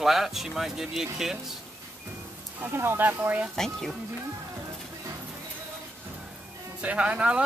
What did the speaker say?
Flat, she might give you a kiss. I can hold that for you. Thank you. Mm-hmm. Say hi, Nyla.